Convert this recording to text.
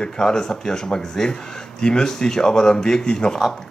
4K, das habt ihr ja schon mal gesehen. Die müsste ich aber dann wirklich noch